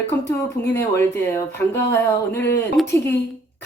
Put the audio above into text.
Welcome to 봉인의 world예요. 반가워요. 오늘은 뻥튀기.